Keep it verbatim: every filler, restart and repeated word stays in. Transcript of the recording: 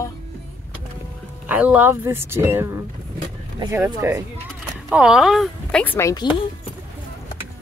I love this gym. Okay, let's go. Aw, thanks, Mapy.